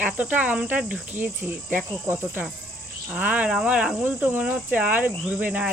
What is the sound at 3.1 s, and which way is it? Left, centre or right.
Cricket, right.